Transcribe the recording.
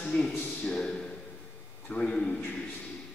Следствие твоей личности.